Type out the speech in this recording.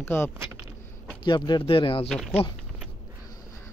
का की अपडेट दे रहे हैं आज आपको।